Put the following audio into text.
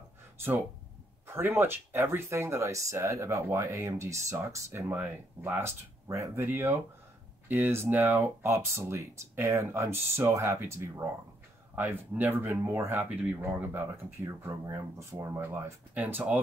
So pretty much everything that I said about why AMD sucks in my last rant video is now obsolete, and I'm so happy to be wrong. I've never been more happy to be wrong about a computer program before in my life. And to all